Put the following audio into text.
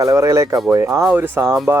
കലവറയിലേക്കാണ് പോയത്. ആ ഒരു സാമ്പാർ.